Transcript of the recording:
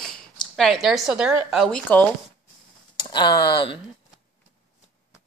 Right, they're a week old.